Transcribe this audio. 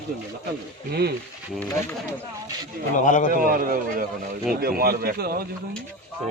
ভালো কথা। মারবে।